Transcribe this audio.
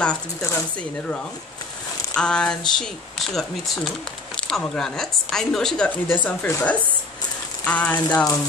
Laughter because I'm saying it wrong. And she got me two pomegranates. I know she got me this on purpose. And